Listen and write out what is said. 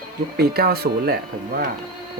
ยุคปี 90 แหละผมว่า